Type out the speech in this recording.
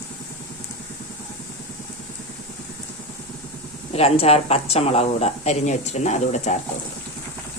ഒരു 5-6 പച്ചമുളക് കൂടെ അരിഞ്ഞു വെച്ചിരുന്ന അതുകൂടെ ചേർത്ത് കൊടുക്കും.